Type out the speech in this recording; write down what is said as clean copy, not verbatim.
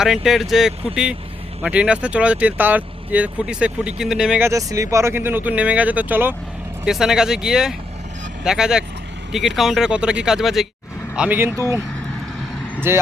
কারেন্টের যে খুঁটি, মানে ট্রেন রাস্তায় চলা তার যে খুঁটি, সে খুঁটি কিন্তু নেমে গেছে, স্লিপারও কিন্তু নতুন নেমে গেছে। তো চলো স্টেশনের কাছে গিয়ে দেখা যাক টিকিট কাউন্টারে কতটা কী কাজ বাজে। আমি কিন্তু যে